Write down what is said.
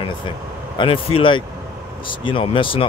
Anything. I didn't feel like, you know, messing up.